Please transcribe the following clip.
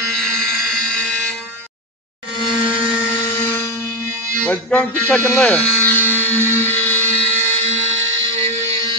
But it's going to second layer.